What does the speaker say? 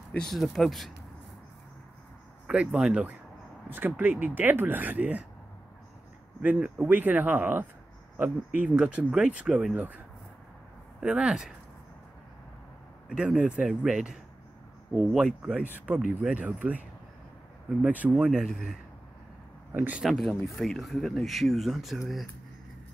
This is the Pope's grapevine, look. It's completely dead, look at here. Then a week and a half, I've even got some grapes growing, look. Look at that. I don't know if they're red or white grapes. Probably red, hopefully. I can make some wine out of it. I can stamp it on my feet. Look, I've got no shoes on, so.